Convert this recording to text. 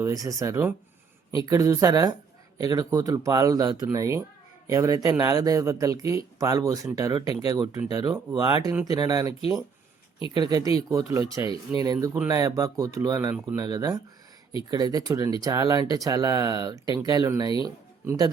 వేసేసారు. ఇక్కడ చూసారా, ఇక్కడ కోతులు పాలు తాగుతున్నాయి. ఎవరైతే నాగదేవతలకి పాలు పోసింటారో, టెంకాయ కొట్టుంటారో వాటిని తినడానికి ఇక్కడికైతే ఈ కోతులు వచ్చాయి. నేను ఎందుకున్నాయబ్బా కోతులు అని అనుకున్నా కదా, ఇక్కడైతే చూడండి చాలా అంటే చాలా టెంకాయలు ఉన్నాయి. ఇంత.